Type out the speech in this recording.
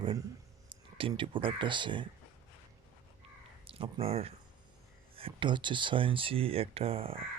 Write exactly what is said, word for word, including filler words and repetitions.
তিনটি প্রোডাক্ট আছে আপনার, একটা হচ্ছে ছয় ইঞ্চি, একটা।